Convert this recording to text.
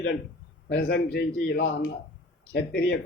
ప్రశంసించి ఇలా అన్నారు. క్షత్రియ.